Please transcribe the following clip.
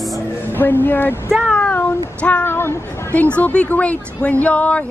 When you're downtown, things will be great when you're